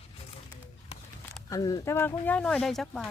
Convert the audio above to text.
อัน แต่ว่าคุณยายน้อยได้จักบาท